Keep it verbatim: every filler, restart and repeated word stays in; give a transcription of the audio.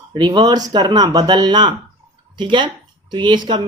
Reverse करना, बदलना, ठीक है। तो ये इसका।